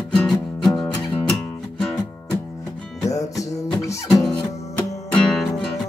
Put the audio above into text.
Got to stop.